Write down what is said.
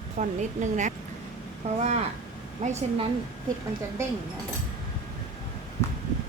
ผ่อนนิดนึงนะ เพราะว่าไม่เช่นนั้นพริกมันจะเด้งนะคะ